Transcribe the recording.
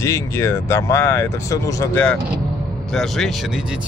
Деньги, дома, это все нужно для женщин и детей.